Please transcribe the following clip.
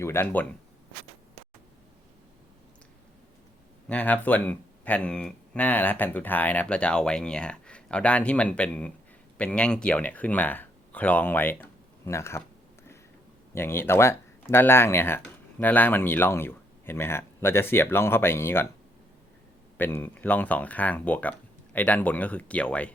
อยู่ด้านบน นะครับ ส่วนแผ่นหน้านะแผ่นสุดท้ายนะครับ เราจะเอาไว้อย่างเงี้ยฮะเอาด้านที่มันเป็นแง่งเกี่ยวเนี่ยขึ้นมาคล้องไว้ นะครับ อย่างนี้แต่ว่าด้านล่างเนี่ยฮะด้านล่างมันมีร่องอยู่เห็นไหมฮะเราจะเสียบร่องเข้าไปอย่างนี้ก่อน เป็นร่องสองข้างบวกกับไอ้ด้านบนก็คือเกี่ยวไว้